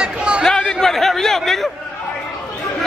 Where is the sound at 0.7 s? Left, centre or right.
Centre.